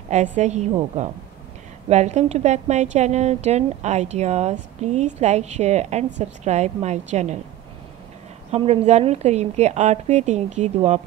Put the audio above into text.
ऐसा ही होगा। Welcome to back my channel Done Ideas. Please like, share and subscribe my channel. हम रमज़ानुल करीम के 8वें दिन की दुआ।